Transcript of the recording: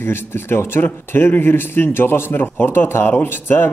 Эрсдэлтэй учир тээврийн хэрэгслийн жолооч нар хурдаа тааруулж зай.